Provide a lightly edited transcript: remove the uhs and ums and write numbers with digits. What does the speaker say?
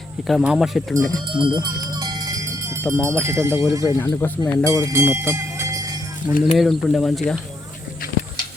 ఇక్కడ మామిడి చెట్టు ఉండే ముందు, మొత్తం మామిడి చెట్టు అంతా కూలిపోయింది. అందుకోసం ఎండ కొడుతుంది మొత్తం. ముందు నీడు ఉంటుండే మంచిగా.